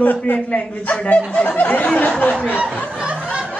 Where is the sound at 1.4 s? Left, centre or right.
Left.